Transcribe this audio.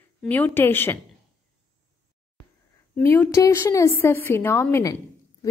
Mutation. Mutation is a phenomenon.